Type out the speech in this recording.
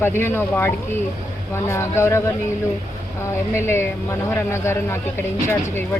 15వ వార్డుకి మన గౌరవనీయులు ఎమ్మెల్యే మనోహర్ అన్న గారు నాకు ఇక్కడ ఇన్ఛార్జ్గా ఇవ్వడం.